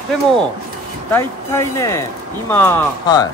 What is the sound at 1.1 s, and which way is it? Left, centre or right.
Speech, centre.